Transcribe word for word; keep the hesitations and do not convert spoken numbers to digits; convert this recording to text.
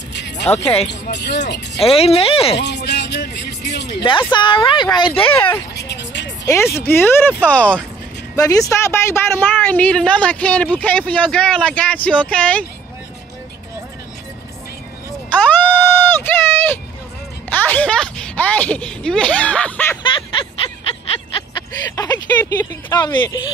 Okay. My girl. Amen. That's all right right there. It's beautiful. But if you stop by by tomorrow and need another candy bouquet for your girl, I got you, okay? Okay. Hey, you I can't even comment.